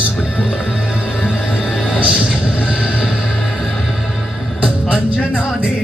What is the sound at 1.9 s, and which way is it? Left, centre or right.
Music, right.